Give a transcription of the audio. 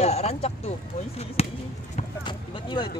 Rancak tuh. Oh, isi, isi, isi. Tiba-tiba itu.